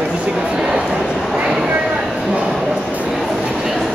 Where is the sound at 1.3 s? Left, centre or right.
Centre.